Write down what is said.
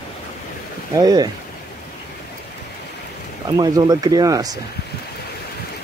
Aí. Tamanhozão da criança.